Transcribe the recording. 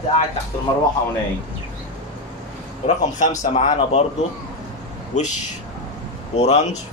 قاعد تحت المروحة ونايم. رقم 5 معانا برضو وش orange.